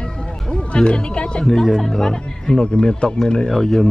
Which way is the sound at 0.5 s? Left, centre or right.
Left.